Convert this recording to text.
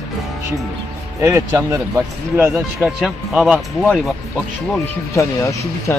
Şimdi. Evet canlarım, bak sizi birazdan çıkartacağım. Ha bak bu var ya, bak şu var ya, şu bir tane ya, şu bir tane.